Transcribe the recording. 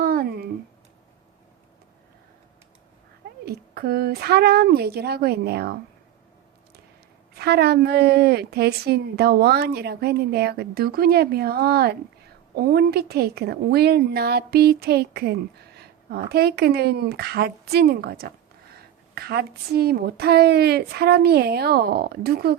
그 사람 얘기를 하고 있네요. 사람을 대신 the one이라고 했는데요. 그 누구냐면 won't be taken, will not be taken. Taken은 가지는 거죠. 갖지 못할 사람이에요. 누구?